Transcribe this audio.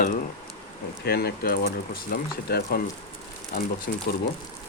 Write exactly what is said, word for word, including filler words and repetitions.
Fan একটা order করছিলাম, সেটা এখন আনবক্সিং করব।